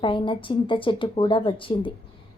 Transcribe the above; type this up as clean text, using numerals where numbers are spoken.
పైన చింత చెట్టు కూడా వచ్చింది.